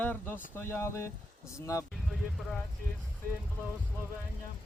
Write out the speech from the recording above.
Твердо стояли з набільної праці з цим благословенням.